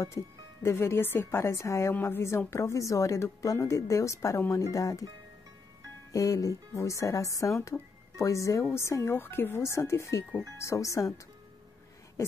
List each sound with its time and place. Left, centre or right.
0.0 s a woman's voice: left
6.1 s a woman's voice: left